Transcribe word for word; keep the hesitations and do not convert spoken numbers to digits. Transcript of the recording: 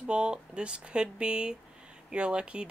This could be your lucky